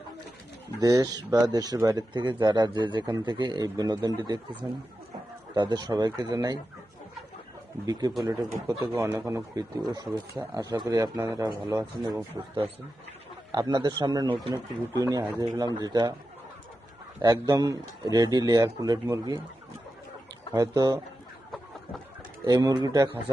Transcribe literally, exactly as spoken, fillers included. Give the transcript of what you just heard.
দেশ বা দেশের বাইরের থেকে যারা যে যেখান থেকে এই বিনোদনটি দেখতেছেন, তাদের সবাইকে জানাই বিকে পোলেটের পক্ষ থেকে অনেক অনেক প্রীতি ও শুভেচ্ছা। আশা করি আপনারা ভালো আছেন এবং সুস্থ আছেন। আপনাদের সামনে নতুন একটি ভিডিও নিয়ে হাজির হলাম, যেটা একদম ready layer pullet মুরগি। হয়তো এই মুরগিটা খাঁচা।